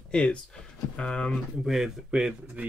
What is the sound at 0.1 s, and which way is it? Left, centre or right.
Speech, left.